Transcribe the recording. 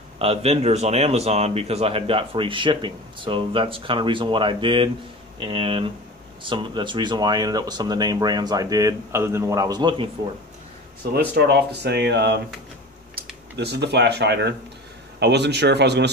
vendors on Amazon because I had got free shipping. So that's kind of reason what I did, and that's the reason why I ended up with some of the name brands I did, other than what I was looking for. So let's start off to say this is the flash hider. I wasn't sure if I was going to